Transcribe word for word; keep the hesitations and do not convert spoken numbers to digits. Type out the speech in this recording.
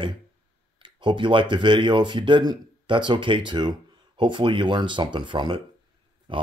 Hope you liked the video. If you didn't, that's okay too. Hopefully you learned something from it.